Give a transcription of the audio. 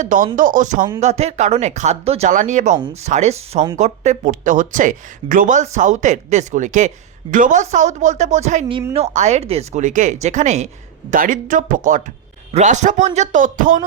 দ্বন্দ্ব ও সংঘাতের কারণে খাদ্য, জ্বালানি এবং সারের সংকটে পড়তে হচ্ছে গ্লোবাল সাউথের দেশগুলিকে। গ্লোবাল সাউথ বলতে বোঝায় নিম্ন আয়ের দেশগুলিকে, যেখানে দারিদ্র্য প্রকট। রাষ্ট্রপুঞ্জের তথ্য।